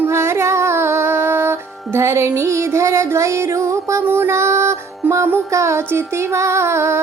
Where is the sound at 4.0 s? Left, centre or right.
Right.